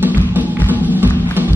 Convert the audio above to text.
(no speech)